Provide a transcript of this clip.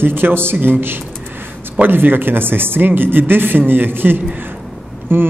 Que é o seguinte: você pode vir aqui nessa string e definir aqui um